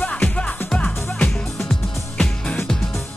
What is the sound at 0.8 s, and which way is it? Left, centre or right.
Music, left.